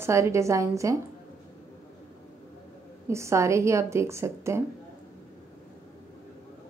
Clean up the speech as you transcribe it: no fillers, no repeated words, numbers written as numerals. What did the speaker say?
सारे डिज़ाइंस हैं, ये सारे ही आप देख सकते हैं।